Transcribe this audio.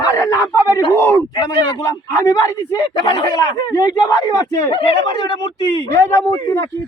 আরে নাম পাবে রে হুন। গোলাম। আমি বাড়ি দিছি। বাড়ি গেলা। এইটা বাড়ি আছে। এটা বাড়ি, এটা মূর্তি। এইটা মূর্তি নাকি?